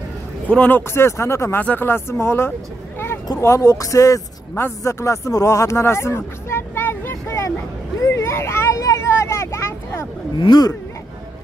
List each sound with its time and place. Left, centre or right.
0.5 s speech: left
1.6 s speech: left
4.6 s speech: left
8.0 s vehicle: left